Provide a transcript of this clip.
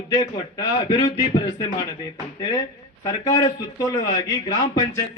ಹುದ್ದೆ ಕೊಟ್ಟ ಅಭಿವೃದ್ಧಿ ಪ್ರಶಸ್ತಿ ಮಾಡಬೇಕಂತೇಳಿ ಸರ್ಕಾರ ಸುತ್ತೋಲವಾಗಿ ಗ್ರಾಮ ಪಂಚಾಯತ್.